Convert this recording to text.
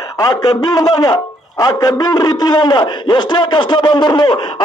ಆ ಕಬ್ಬಿಣದಾಗ, ಆ ಕಬ್ಬಿಣ ರೀತಿದಂಗ ಎಷ್ಟೇ ಕಷ್ಟ ಬಂದ್ರು.